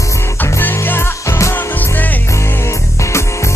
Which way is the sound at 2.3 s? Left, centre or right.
Left.